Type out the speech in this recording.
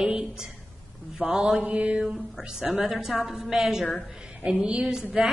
Weight, volume, or some other type of measure, and use that.